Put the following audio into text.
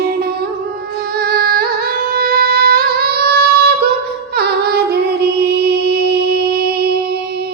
ಶರಣಾಗು ಆದರೆ.